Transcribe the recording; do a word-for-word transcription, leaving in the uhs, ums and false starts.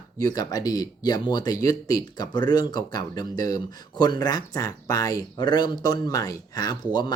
อยู่กับอดีต อย่ามัวแต่ยึดติดกับเรื่องเก่าๆเดิมๆ คนรักจากไปเริ่มต้นใหม่ หาผัวใหม่